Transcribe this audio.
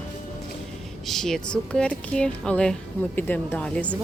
Ще цукерки, але ми підемо далі з вами.